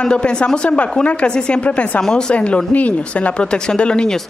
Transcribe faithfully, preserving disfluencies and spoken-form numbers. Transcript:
Cuando pensamos en vacuna, casi siempre pensamos en los niños, en la protección de los niños.